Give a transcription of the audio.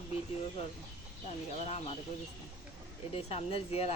Video করবো। আমি আবার আমার করিস না, এটা সামনের জিয়া।